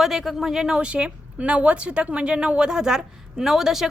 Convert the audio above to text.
एकक म्हणजे 900, 90 शतक म्हणजे 90,000, 9 दशक.